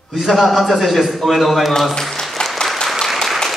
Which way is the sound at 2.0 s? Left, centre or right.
Centre.